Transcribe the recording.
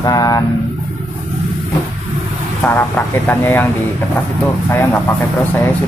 Cara perakitannya yang di kertas itu saya nggak pakai, terus saya